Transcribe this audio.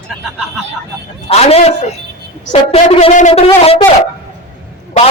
आणि सत्तेत गेल्यानंतर हे होतं.